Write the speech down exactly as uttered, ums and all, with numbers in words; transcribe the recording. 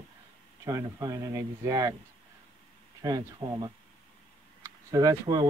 trying to find an exact transformer. So that's where